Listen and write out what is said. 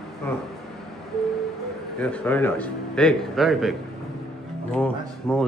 Oh. Yes, very nice. Big, very big. More.